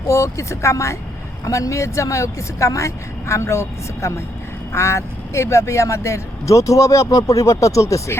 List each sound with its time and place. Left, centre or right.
0.1 s speech: left